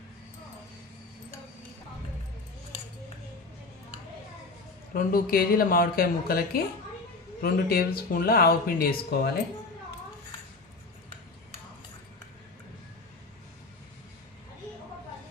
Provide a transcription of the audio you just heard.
2 కేజీల మామిడికాయ ముక్కలకి 2 టేబుల్ స్పూన్ల ఆవపిండి వేసుకోవాలి.